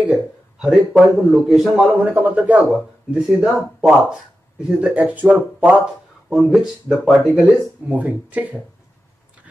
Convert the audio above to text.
है, हर एक पॉइंट को लोकेशन मालूम होने का मतलब क्या हुआ, this is the path, this is the actual path on which the particle is moving, ठीक है।